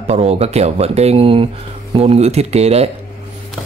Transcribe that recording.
Pro các kiểu, vẫn cái ngôn ngữ thiết kế đấy.